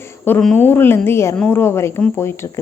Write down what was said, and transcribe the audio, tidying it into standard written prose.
ஒரு 100லேருந்து 200 ரூவா வரைக்கும் போயிட்டுருக்கு.